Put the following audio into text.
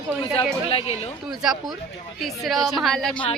तुळजापूरला गेलो. तुळजापूर, तिसरं महालक्ष्मी.